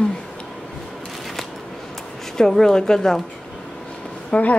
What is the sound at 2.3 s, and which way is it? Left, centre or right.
Speech, centre.